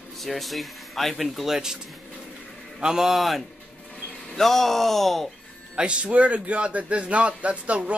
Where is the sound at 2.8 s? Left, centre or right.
Centre.